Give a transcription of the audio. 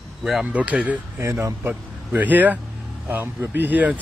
Where I'm located, and but we're here. We'll be here.